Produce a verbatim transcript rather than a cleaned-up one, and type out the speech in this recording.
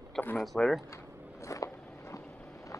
A couple minutes later.